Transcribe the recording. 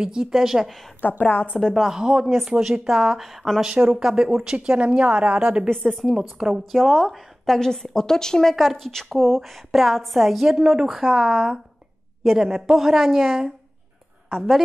Vidíte, že ta práce by byla hodně složitá a naše ruka by určitě neměla ráda, kdyby se s ní moc kroutilo. Takže si otočíme kartičku, práce jednoduchá, jedeme po hraně a velice